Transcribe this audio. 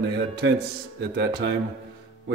They had tents at that time.